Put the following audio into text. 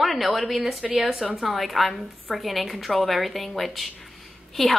Want to know what to be in this video, so it's not like I'm freaking in control of everything, which he helped.